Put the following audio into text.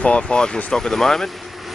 55s in stock at the moment.